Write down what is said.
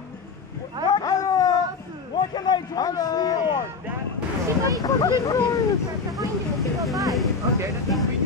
Hello! Where can I join Sea Org? Behind you as you go by. Okay, that means we